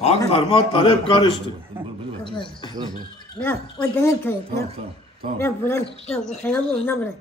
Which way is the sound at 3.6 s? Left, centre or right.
Centre.